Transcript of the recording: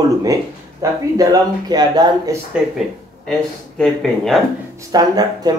Volume, tapi dalam keadaan STP. STP-nya standar.